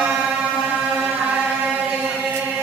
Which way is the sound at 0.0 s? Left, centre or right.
Centre.